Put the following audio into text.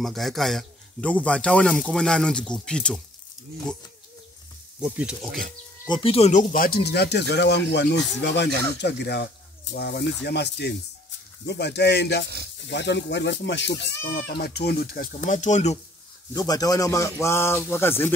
Magayakaya, ndokubva taona mukomana anonzi Gopito. Gopito, okay. Gopito ndokubva ati, "Ndina tezvara wangu vanoziva vanhu vanotsvagira, vanoziva mastands." Ndobva taenda, kubva taona vari pamashops pamatondo. Tikasvika pamatondo, ndobva taona vakazembe.